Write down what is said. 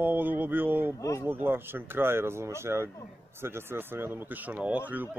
Ovo dugo bio ozloglašen kraj, razumeš, ja sećam se da sam jednom otišao na Ohridu.